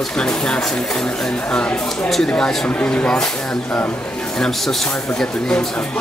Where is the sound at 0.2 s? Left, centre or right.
Centre.